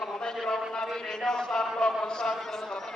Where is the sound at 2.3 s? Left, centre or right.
Centre.